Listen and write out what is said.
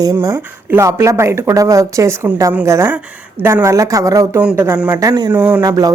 Same లోపల బయట కూడా వర్క్ చేసుకుంటాం కదా, దానివల్ల కవర్ అవుతూ ఉంటుంది అనమాట. నేను నా బ్లౌజ్.